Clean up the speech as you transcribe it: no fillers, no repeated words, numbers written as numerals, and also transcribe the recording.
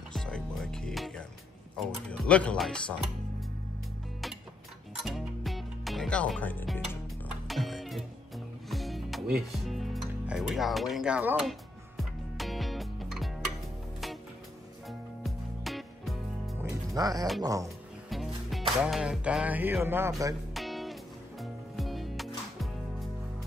Say, boy, kid got me over here looking like something. Ain't gonna crank that bitch up. I wish. Hey, we ain't got long. We do not have long. Down here now, baby.